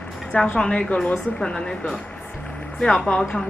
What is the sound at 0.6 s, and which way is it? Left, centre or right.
Speech, left.